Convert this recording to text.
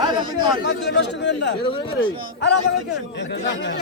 নষ্ট করেন না। আর আমাকে।